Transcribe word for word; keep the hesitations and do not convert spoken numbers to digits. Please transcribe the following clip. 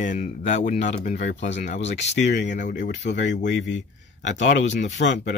And that would not have been very pleasant. I was like steering and it would, it would feel very wavy. I thought it was in the front, but